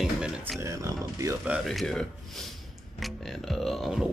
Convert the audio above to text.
Minutes and I'm gonna be up out of here. And on the